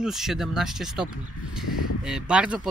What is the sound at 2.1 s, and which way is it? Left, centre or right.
Speech, centre.